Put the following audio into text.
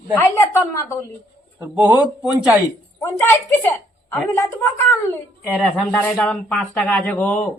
আইলে তোর মাদুলি। তোর বহুত পঞ্চায়েত। পঞ্চায়েত কিসের? আমি লাতবো কানলি। এ রেশমটার দাম 5 টাকা আছে গো।